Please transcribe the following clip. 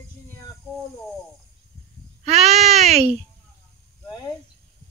Cine e acolo? Hai! Vezi?